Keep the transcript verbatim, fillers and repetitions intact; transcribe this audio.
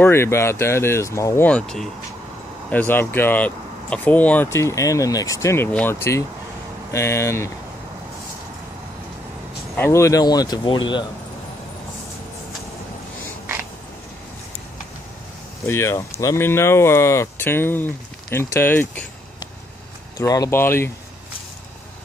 Worry about that is my warranty, as I've got a full warranty and an extended warranty, and I really don't want it to void it out. But yeah, let me know, uh, tune, intake, throttle body.